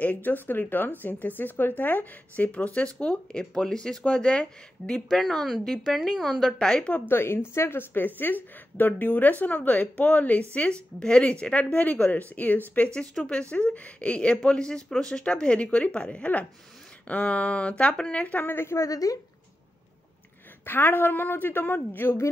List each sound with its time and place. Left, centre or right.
0.0 s a woman's voice: left; by 6.7 s centre
6.9 s a woman's voice: left; by 18.2 s centre
18.2 s a woman's voice: left
18.9 s speech: left
20.6 s a woman's voice: left